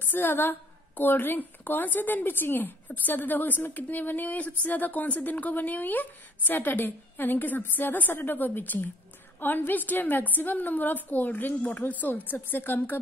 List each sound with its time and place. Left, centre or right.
0.1 s a woman's voice: left